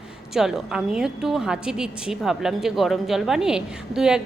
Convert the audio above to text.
চলো আমিও একটু হাঁচি দিচ্ছি, ভাবলাম যে গরম জল বানিয়ে দু এক।